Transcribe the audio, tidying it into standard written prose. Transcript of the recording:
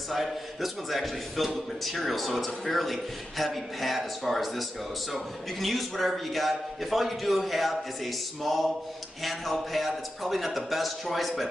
Side. This one's actually filled with material, so it's a fairly heavy pad as far as this goes. So you can use whatever you got. If all you do have is a small handheld pad, that's probably not the best choice, but